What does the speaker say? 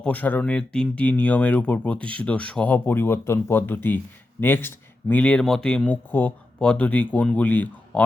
অপসারণের তিনটি নিয়মের উপর প্রতিষ্ঠিত সহপরিবর্তন পদ্ধতি। নেক্সট, মিলের মতে মুখ্য পদ্ধতি কোনগুলি?